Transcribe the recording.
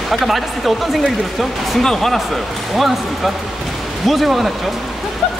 아까 맞았을 때 어떤 생각이 들었죠? 순간 화났어요. 화났습니까? 무엇에 화가 났죠?